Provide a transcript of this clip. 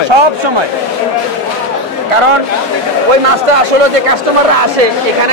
সব সময়, কারণ ওই মাছটা আসলে যে কাস্টমাররা আসে এখানে।